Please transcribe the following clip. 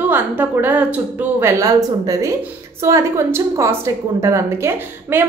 అంతా కూడా చుట్టూ వెళ్ళాల్సి ఉంటుంది. సో అది కొంచెం కాస్ట్ ఎక్కువ ఉంటుంది. అందుకే మేము